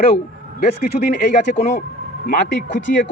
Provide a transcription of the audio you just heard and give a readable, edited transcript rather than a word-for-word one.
পরেও বেশ কিছুদিন এই গাছে কোনো মাটি খুঁচিয়ে।